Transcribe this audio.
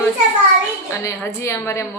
અને હજી અમારે.